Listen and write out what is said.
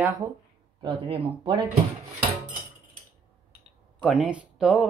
Ajo, que lo tenemos por aquí. Con esto.